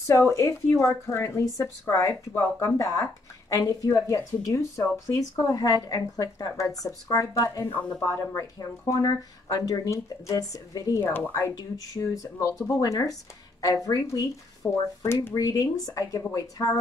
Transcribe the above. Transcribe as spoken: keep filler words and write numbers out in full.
So if you are currently subscribed, welcome back. And if you have yet to do so, please go ahead and click that red subscribe button on the bottom right hand corner underneath this video. I do choose multiple winners every week for free readings. I give away tarot